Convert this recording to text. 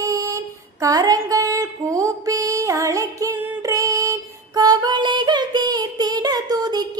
கரங்கள் கூப்பி அழைக்கின்றேன், கவலைகள் தீர்த்திட துதிக்கின்றேன்.